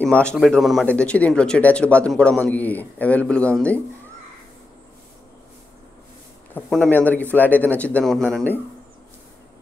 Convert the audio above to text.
ఈ master bedroom అనమాట ఇది వచ్చి. దీంట్లో వచ్చి అటాచ్డ్ బాత్రూమ్ కూడా మనకి అవైలబుల్గా ఉంది. తప్పకుండా మీ అందరికీ ఫ్లాట్ అయితే నచ్చిద్ది అనుకుంటున్నానండి.